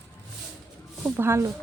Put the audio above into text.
খুব ভালো।